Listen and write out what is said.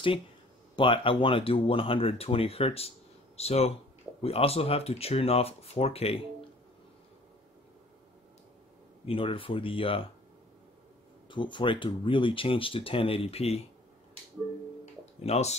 But I want to do 120 hertz. So we also have to turn off 4K in order for it to really change to 1080p. And also